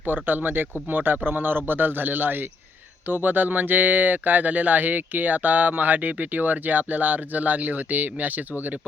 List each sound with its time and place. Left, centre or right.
0.0 s speech: right